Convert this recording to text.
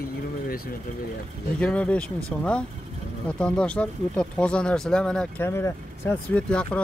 25 ming qilib beryapmiz. 25 ming so'm, ha? Vatandoshlar, o'ta toza narsalar. Mana kamera sal svet yaqinroq.